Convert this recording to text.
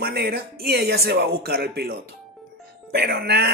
Manera y ella se va a buscar al piloto. Pero nada.